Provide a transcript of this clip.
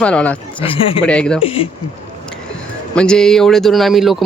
मला बढिया एकदम. म्हणजे एवढे दुरून आम्ही लोक.